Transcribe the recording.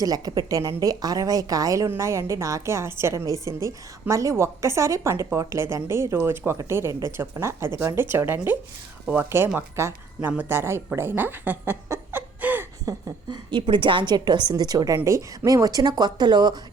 లెక్క పెట్టానండి, 60 కాయలు ఉన్నాయండి. నాకే ఆశ్చర్యం వేసింది. మళ్ళీ ఒక్కసారి పండిపోవట్లేదండి, రోజుకు 1-2 చొప్పున. అదిగోండి చూడండి, ఒకే మొక్క. నమ్ముతారా ఇప్పుడైనా? ఇప్పుడు జామ చెట్టు వస్తుంది చూడండి. మేము వచ్చిన కొత్తలో.